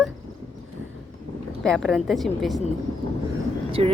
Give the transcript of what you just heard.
Paper అంతా చింపేసింది. చూడండి.